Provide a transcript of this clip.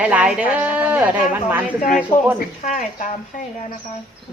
หลายๆ เด้อ ได้มันๆ ทุกผู้ทุกคน สุดท้ายตามให้แล้วนะคะ